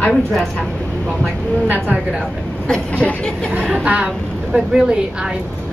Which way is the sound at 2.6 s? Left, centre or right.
Centre.